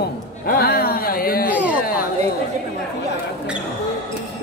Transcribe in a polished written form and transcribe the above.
Ah, ya, ya, ya.